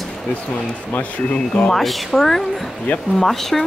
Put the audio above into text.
This one's mushroom garlic. Mushroom? Yep. Mushroom?